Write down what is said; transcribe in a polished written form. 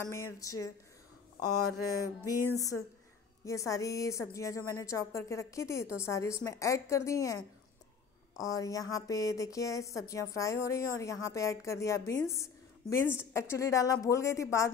मिर्च और बीन्स, ये सारी सब्जियां जो मैंने चॉप करके रखी थी तो सारी उसमें ऐड कर दी हैं। और यहाँ पे देखिए सब्जियां फ्राई हो रही हैं और यहाँ पे ऐड कर दिया beans. Beans actually डालना भूल गई थी, बाद।